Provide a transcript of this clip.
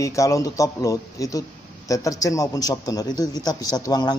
Kalau untuk top load itu deterjen maupun softener itu kita bisa tuang langsung.